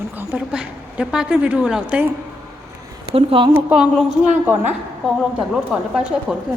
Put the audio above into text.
ขนของไปลูกไป เดี๋ยวป้าขึ้นไปดูเราเต้ง ขนของกองลงข้างล่างก่อนนะกองลงจากรถก่อนเดี๋ยวป้าช่วยขนขึ้น。